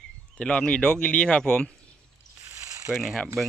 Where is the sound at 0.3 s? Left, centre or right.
Centre.